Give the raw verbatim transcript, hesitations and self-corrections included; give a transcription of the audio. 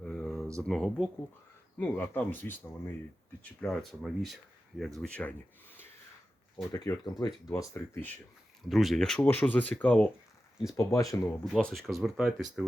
З одного боку. Ну, а там, звісно, вони підчіпляються на вісь, як звичайні. Отакий от комплектик двадцять три тисячі. Друзі, якщо вас щось зацікавило із побаченого, будь ласка, звертайтесь.